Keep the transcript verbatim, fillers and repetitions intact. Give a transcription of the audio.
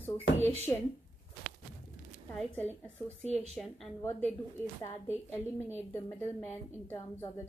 Association, Direct Selling Association, and what they do is that they eliminate the middleman in terms of the